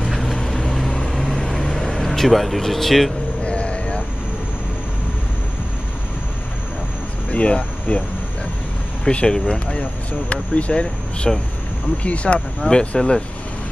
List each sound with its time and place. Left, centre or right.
0.1 s vehicle: centre
3.4 s vehicle: left
7.2 s a sound: left
9.0 s speech: centre